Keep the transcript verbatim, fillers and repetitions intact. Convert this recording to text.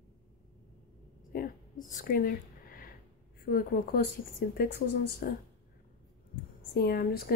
Yeah, there's a screen there. If you look real close, you can see the pixels and stuff. So yeah, I'm just gonna